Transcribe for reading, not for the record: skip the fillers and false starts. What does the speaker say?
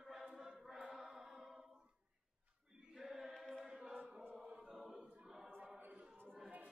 From the ground. We care.